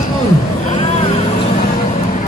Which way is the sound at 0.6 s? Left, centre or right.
Centre.